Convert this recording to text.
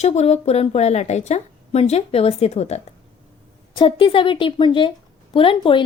लक्षपूर्वक पुरणपोळ्या लाटायच्या म्हणजे व्यवस्थित होतात. 36वी टीप म्हणजे पुरणपोळी.